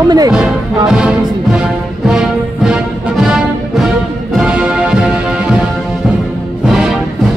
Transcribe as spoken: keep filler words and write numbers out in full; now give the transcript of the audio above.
Dominik.